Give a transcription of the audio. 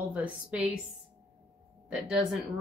The space that doesn't